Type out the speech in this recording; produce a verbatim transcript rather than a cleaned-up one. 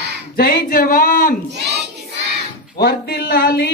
జై జవాన్, వర్ధిల్లాలి.